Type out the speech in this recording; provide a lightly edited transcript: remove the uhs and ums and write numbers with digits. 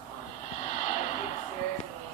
I came upstairs and.